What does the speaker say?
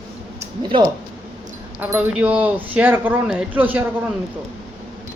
મિત્રો, આપણો video share કરો ને, એટલો શેર કરો ને મિત્રો.